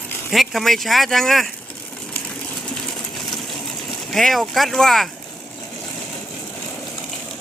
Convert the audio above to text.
แฮกทำไมช้าจังอะ แพ้ออกัสว่า